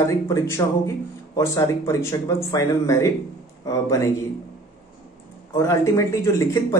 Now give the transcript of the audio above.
शारीरिक परीक्षा होगी और शारीरिक परीक्षा के बाद फाइनल मेरिट बनेगी। और अल्टीमेटली जो लिखित